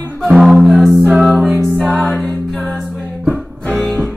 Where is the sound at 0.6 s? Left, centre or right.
Centre.